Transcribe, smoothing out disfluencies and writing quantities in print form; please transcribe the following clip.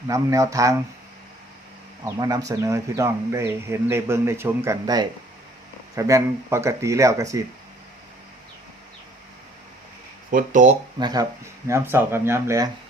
นำแนวทาง เอามานำเสนอให้พี่น้องได้เห็นได้เบิ่งได้ชมกันได้ คันแม่นปกติแล้วก็สิ ฝนตกนะครับยามเช้ากับยามแลง